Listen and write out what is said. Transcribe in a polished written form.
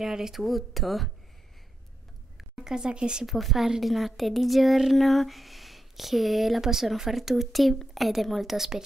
Tutto. Una cosa che si può fare di notte e di giorno, che la possono fare tutti ed è molto speciale.